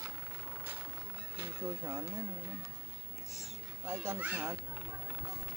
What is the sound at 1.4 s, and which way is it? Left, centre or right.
Speech, right.